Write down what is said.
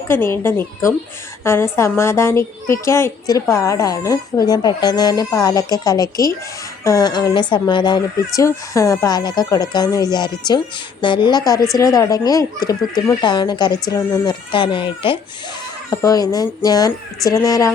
നീണ്ടു നിൽക്കും. അവനെ സമാധാനിപ്പിക്കാൻ ഇത്തിരി പാടാണ്. അപ്പോൾ ഞാൻ പെട്ടെന്ന് തന്നെ പാലൊക്കെ കലക്കി അവനെ സമാധാനിപ്പിച്ചു, പാലൊക്കെ കൊടുക്കാമെന്ന് വിചാരിച്ചു. നല്ല കരച്ചിൽ തുടങ്ങിയാൽ ഇത്തിരി ബുദ്ധിമുട്ടാണ് കരച്ചിലൊന്ന് നിർത്താനായിട്ട്. അപ്പോൾ ഇന്ന് ഞാൻ ഇച്ചിരി നേരം.